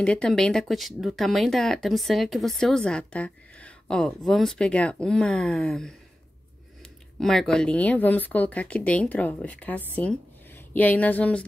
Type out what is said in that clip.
Depender também do tamanho da miçanga que você usar, tá? Ó, vamos pegar uma argolinha, vamos colocar aqui dentro, ó, vai ficar assim. E aí, nós vamos